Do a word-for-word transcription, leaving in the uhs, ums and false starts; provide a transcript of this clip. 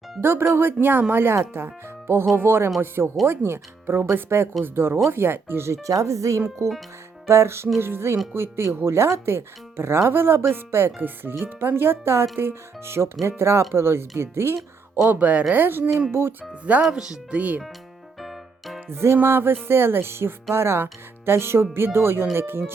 Доброго дня, малята! Поговоримо сьогодні про безпеку здоров'я і життя взимку. Перш ніж взимку йти гуляти, правила безпеки слід пам'ятати, щоб не трапилось біди, обережним будь завжди. Зима веселощів пора, та щоб бідою не кінчилась.